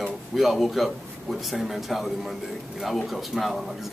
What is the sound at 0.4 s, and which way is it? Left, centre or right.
A man's voice, centre.